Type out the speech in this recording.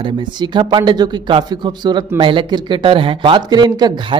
में। शिखा पांडे जो कि काफी खूबसूरत महिला क्रिकेटर हैं। बात करें इनका घर।